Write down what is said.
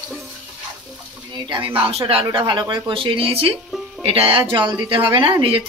Minute আমি মাংসটা আলুটা ভালো করে কষিয়ে নিয়েছি। এটা আর জল দিতে হবে না, নিজের।